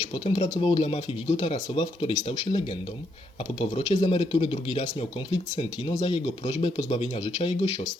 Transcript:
Potem pracował dla mafii Vigo Tarasowa, w której stał się legendą, a po powrocie z emerytury drugi raz miał konflikt z Sentino za jego prośbę pozbawienia życia jego siostry.